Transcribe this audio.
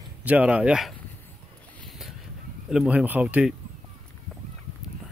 جا رايح. المهم خاوتي.